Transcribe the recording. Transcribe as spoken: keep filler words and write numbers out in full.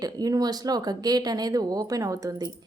యూనివర్స్లో ఒక గేట్ అనేది ఓపెన్ అవుతుంది.